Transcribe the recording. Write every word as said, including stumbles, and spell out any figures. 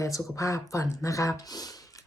สุขภาพฟันนะคะ